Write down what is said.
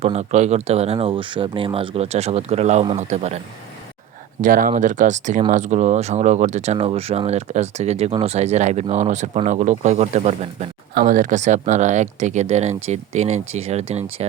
পোনা ক্রয় করতে পারেন। অবশ্যই আপনি এই মাছগুলো চাষাবাদ করে লাভবান হতে পারেন। যারা আমাদের কাছ থেকে মাছগুলো সংগ্রহ করতে চান, অবশ্যই আমাদের কাছ থেকে যে কোনো সাইজের হাইব্রিড মাগুর মাছের পোনাগুলো ক্রয় করতে পারবেন। আমাদের কাছে আপনারা 1 থেকে 1.5 ইঞ্চি, 3 ইঞ্চি, 3.5 ইঞ্চি।